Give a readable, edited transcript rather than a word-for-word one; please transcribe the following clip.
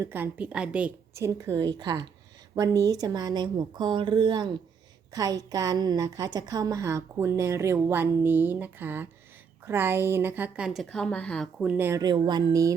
การ Pick a Deck เช่นเคยค่ะ วันนี้จะมาในหัวข้อเรื่อง ใครกันนะคะจะเข้ามาหาคุณในเร็ววันนี้นะคะ ใครนะคะการจะเข้ามาหาคุณในเร็ววันนี้